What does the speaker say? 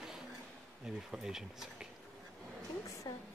Maybe for Asian it's okay. I think so.